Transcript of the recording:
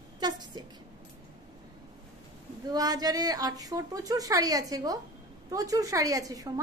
Just check. 2800, প্রচুর শাড়ি আছে গো, প্রচুর শাড়ি আছে সোমা।